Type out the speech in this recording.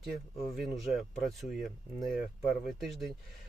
Він вже працює не перший тиждень.